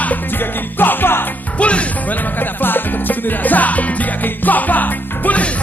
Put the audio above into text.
Diga que Copa, polícia. Vai lá na casa Flávia, que eu te Diga que Copa, polícia.